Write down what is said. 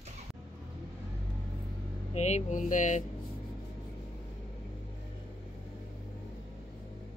Hey Wûnder.